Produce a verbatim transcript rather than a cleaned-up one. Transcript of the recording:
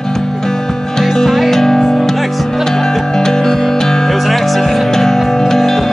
Nice tie. Thanks. It was an accident.